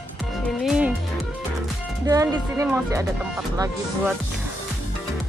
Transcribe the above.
Sini. Dan di sini masih ada tempat lagi buat.